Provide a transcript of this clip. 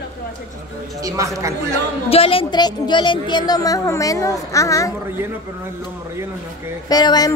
Y más cantidad. Yo le entiendo más o menos, ajá. Lomo relleno, pero no es lomo relleno, sino que es Pero va.